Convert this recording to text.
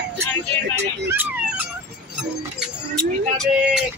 কি খাবে?